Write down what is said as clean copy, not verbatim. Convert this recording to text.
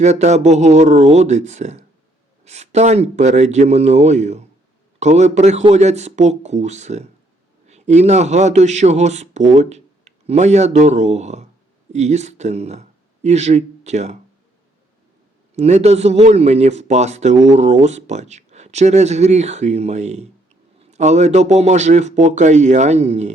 Свята Богородице, стань переді мною, коли приходять спокуси, і нагадуй, що Господь моя дорога, істина і життя. Не дозволь мені впасти у розпач через гріхи мої, але допоможи в покаянні.